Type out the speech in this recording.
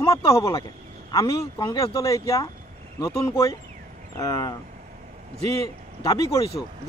সমাপ্ত হ'ব লাগে। আমি কংগ্ৰেছ দলে এতিয়া নতুনকৈ যি দাবী কৰিছোঁ।